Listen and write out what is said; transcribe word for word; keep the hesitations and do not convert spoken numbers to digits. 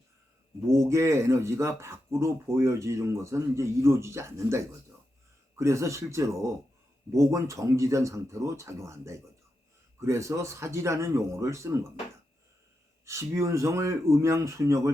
목의 에너지가 밖으로 보여지는 것은 이제 이루어지지 않는다 이거죠. 그래서 실제로 목은 정지된 상태로 작용한다 이거죠. 그래서 사지라는 용어를 쓰는 겁니다. 십이운성을 음양순역을.